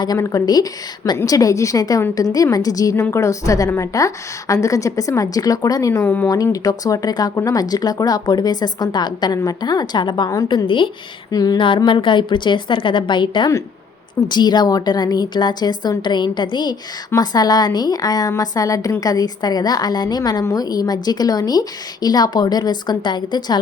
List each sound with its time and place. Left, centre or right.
0.2 s a woman's voice: left
3.1 s a woman's voice: left
6.0 s speech: left
6.2 s a woman's voice: left
7.3 s a woman's voice: left
11.3 s a woman's voice: left
17.2 s speech: left